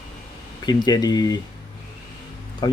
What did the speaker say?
พิมพ์เจดีย์ เขา